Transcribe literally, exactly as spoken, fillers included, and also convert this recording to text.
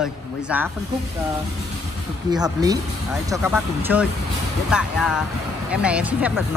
Với giá phân khúc uh, cực kỳ hợp lý. Đấy, cho các bác cùng chơi. Hiện tại uh, em này em xin phép được.